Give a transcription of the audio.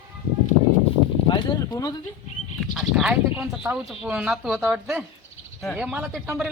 काय झालं? कोण होतं ते? अरे काय ते कोणता ताऊच नातू होता वाटते. हे मला ते टंबरे.